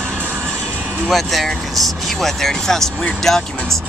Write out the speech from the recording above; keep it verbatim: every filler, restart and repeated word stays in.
We went there because he went there and he found some weird documents.